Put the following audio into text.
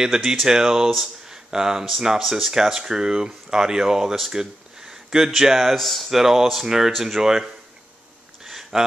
The details, synopsis, cast, crew, audio, all this good jazz that all us nerds enjoy.